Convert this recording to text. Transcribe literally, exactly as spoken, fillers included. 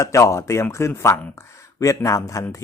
จ่อเตรียมขึ้นฝั่งเวียดนามทันที